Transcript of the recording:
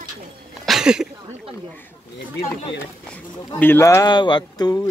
Bila waktu.